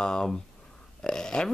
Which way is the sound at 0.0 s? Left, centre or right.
Centre.